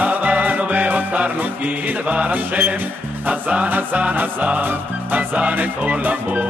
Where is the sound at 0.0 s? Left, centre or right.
Right.